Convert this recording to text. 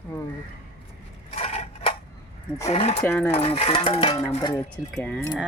உங்கள் பொண்ணு சேனல், உங்கள் பொண்ணு நம்பர் வச்சுருக்கேன்.